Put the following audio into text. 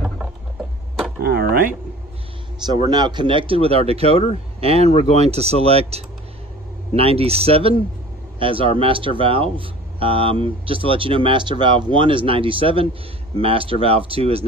All right, so we're now connected with our decoder, and we're going to select 97 as our master valve. Just to let you know, master valve 1 is 97, master valve 2 is